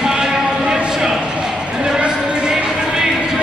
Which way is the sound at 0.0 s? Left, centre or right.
Centre.